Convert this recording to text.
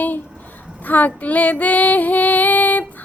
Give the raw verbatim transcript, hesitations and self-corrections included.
থাকলে দেহে।